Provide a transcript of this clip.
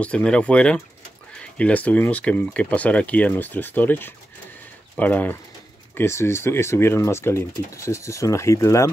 Tener afuera y las tuvimos que pasar aquí a nuestro storage para que estuvieran más calientitos. Esta es una heat lamp.